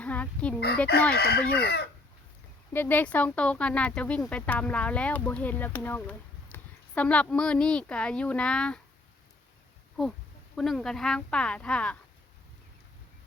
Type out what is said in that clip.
หากิน เด็กน้อยก็บ่อยู่ เด็กๆสองโตก็น่าจะวิ่งไปตามลาวแล้ว บ่เห็นแล้วพี่น้องเอ้ย สำหรับมื้อนี้ก็อยู่นา ผู้หนึ่งก็ถางป่าถ่า